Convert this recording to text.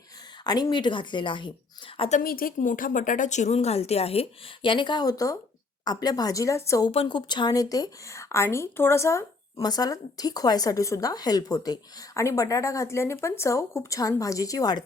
आणि मीठ घातलेलं आहे. आता मी इथे एक मोठा बटाटा चिरून घालते आहे. याने काय होतं, आपल्या भाजीला चव पण खूप छान येते आणि थोडासा मसाला थिक व्हायसाठी सुद्धा हेल्प होते आणि बटाटा घातल्याने पण चव खूप छान भाजीची वाढते.